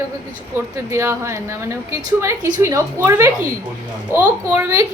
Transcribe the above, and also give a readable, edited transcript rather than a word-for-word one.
ওকে কিছু করতে দেওয়া হয় না, মানে ও কিছু মানে কিছুই না, ও করবে কি, ও করবে।